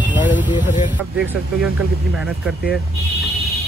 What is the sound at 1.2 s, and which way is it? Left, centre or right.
Speech, centre.